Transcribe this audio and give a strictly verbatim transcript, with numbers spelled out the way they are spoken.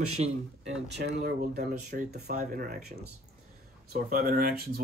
Machine, and Chandler will demonstrate the five interactions. So our five interactions.